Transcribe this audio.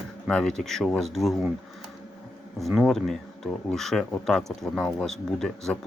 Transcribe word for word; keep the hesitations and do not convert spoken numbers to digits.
Навіть якщо у вас двигун в нормі, то лише отак от вона у вас буде запускатися.